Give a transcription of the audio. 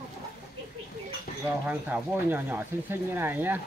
Gầu hoàng thảo vôi nhỏ nhỏ xinh xinh như này nhé.